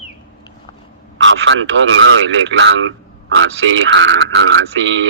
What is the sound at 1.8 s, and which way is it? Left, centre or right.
Speech, right.